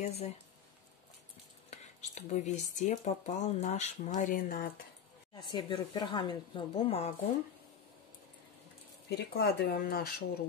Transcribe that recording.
Чтобы везде попал наш маринад. Сейчас я беру пергаментную бумагу, перекладываем нашу